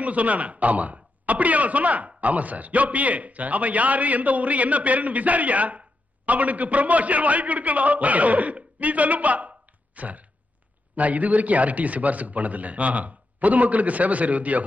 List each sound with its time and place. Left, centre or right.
0.0 s speech: right